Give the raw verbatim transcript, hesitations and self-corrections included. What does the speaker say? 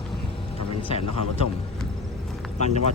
กำแพงแสนนครปฐม ต่างจังหวัด。